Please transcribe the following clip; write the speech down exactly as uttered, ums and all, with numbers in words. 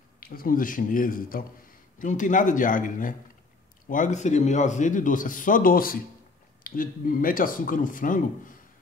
As comidas chinesas e tal. Que não tem nada de agrio, né? O agrio seria meio azedo e doce, é só doce. A gente mete açúcar no frango.